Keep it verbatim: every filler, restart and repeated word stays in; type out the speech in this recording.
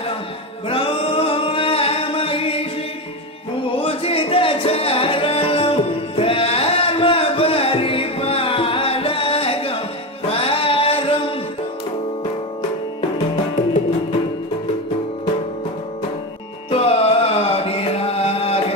பிரம்ம மகிஷி பூஜித சரணம் தர்ம பரிபாலகம் பரம். தோடினாக.